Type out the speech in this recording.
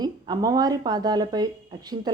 అమ్మవారి పాదాలపై అక్షింతల.